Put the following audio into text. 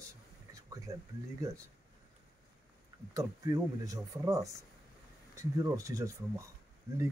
كتكون كتلعب بالليغات، الضرب بيهم الا جاو في الراس تيديروا ارتجاج في المخ.